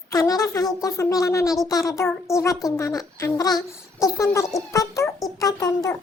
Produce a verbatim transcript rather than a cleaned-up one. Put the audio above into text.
ಕನ್ನಡ ಸಾಹಿತ್ಯ ಸಮ್ಮೇಳನ ನಡೀತಾ ಇರೋದು ಇವತ್ತಿಂದಾನೆ, ಅಂದ್ರೆ ಡಿಸೆಂಬರ್ ಇಪ್ಪತ್ತು, ಇಪ್ಪತ್ತೊಂದು.